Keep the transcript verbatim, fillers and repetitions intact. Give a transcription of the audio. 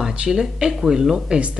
Facile è quello estremo.